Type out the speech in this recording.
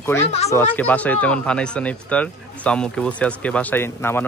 করি। সো আজকে বাসায় তেমন বানাইছে না ইফতার। সো আম্মুকে বলছি আজকে বাসায় না।